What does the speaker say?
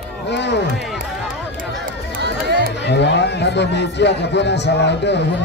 ระวัง ท่านได้มีเชือกกับพวกนั้นสไลเดอร์พวก